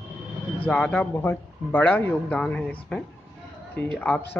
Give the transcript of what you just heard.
ज़्यादा बहुत बड़ा योगदान है इसमें कि आप सब।